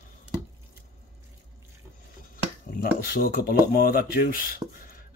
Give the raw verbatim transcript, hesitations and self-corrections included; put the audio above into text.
And that'll soak up a lot more of that juice.